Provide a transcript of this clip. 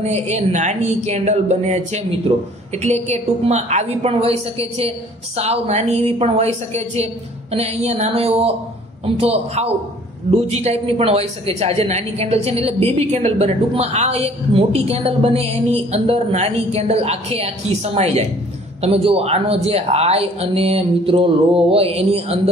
એ નાની કેન્ડલ બને છે મિત્રો. એટલે કે ટૂંકમાં આવી પણ હોઈ શકે છે, સાવ નાની એવી પણ હોઈ શકે છે, અને અહીંયા નાનો એવો આમ તો હાવ ડોજી ટાઈપની પણ હોઈ શકે છે. આ જે નાની કેન્ડલ છે ને એટલે બેબી કેન્ડલ બને. ટૂંકમાં આ એક મોટી કેન્ડલ બને, એની અંદર નાની કેન્ડલ આખે આખી સમાઈ જાય. તમે જુઓ, આનો જે હાઈ અને મિત્રો લો હોય એની અંદર.